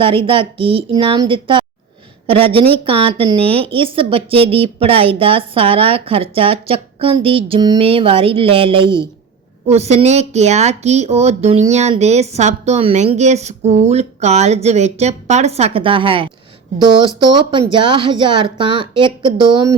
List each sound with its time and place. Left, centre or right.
0.0 s speech: right